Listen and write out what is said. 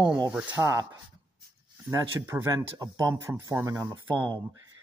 Over top, and that should prevent a bump from forming on the foam.